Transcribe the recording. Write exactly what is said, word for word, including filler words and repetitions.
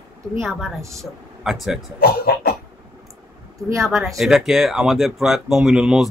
তুমি আবার আসছো। আচ্ছা আচ্ছা, তুমি আবার আসো। এটাকে আমাদের প্রয়াত মমিনুল।